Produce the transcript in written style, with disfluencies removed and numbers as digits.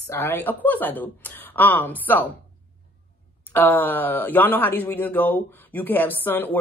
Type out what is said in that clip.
All right, of course I do. Y'all know how these readings go. You can have sun or